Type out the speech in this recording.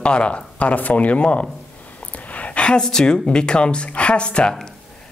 Oughta phone your mom. Has to becomes hasta.